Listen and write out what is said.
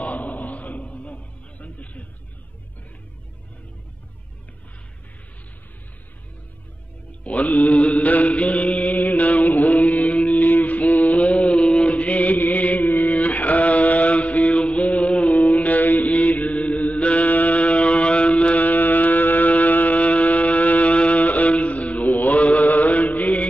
والذين هم لفروجهم حافظون إلا على أزواجهم.